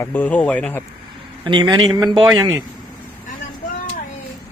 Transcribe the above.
ากเบอร์โทรไว้นะครับ อันนี้แม่นี่มันบ่อยังนี่ อันนั้นก็ไอ้